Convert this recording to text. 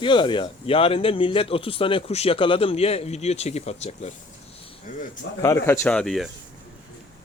Diyorlar ya. Yarın da millet 30 tane kuş yakaladım diye video çekip atacaklar. Evet. Kar kaçağı diye.